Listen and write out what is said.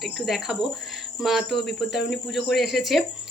একটু দেখাবো। মা তো বিপত্তারিণী পুজো করে এসেছে।